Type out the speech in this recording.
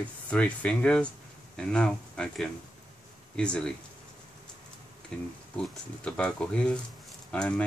Three fingers, and now I can easily put the tobacco here. I